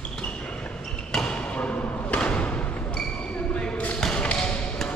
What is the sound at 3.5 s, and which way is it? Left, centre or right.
Basketball bounce, left.